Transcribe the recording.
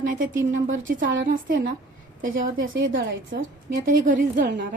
नाही तर 3 नंबरची चाळण असते ना, त्याच्यावरती असं हे दळायचं. मी आता हे घरीच दळणार आहे.